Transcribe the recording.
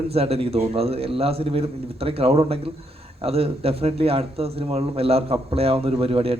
ആയിട്ട് എനിക്ക് തോന്നുന്നു. അത് എല്ലാ സിനിമയിലും ഇത്രയും ക്രൗഡ് ഉണ്ടെങ്കിൽ അത് ഡെഫിനറ്റ്ലി അടുത്ത സിനിമകളിലും എല്ലാവർക്കും അപ്ലൈ ആവുന്ന ഒരു പരിപാടിയായിട്ട്.